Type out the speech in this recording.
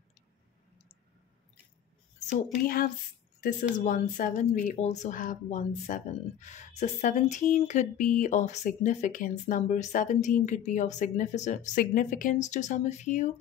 So we have, this is 1 7, we also have 1 7. So 17 could be of significance. Number 17 could be of significance to some of you.